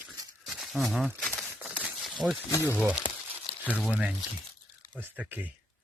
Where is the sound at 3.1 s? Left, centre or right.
Left.